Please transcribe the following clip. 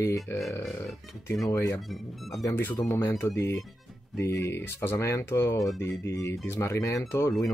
Tutti noi abbiamo vissuto un momento di sfasamento, di smarrimento. Lui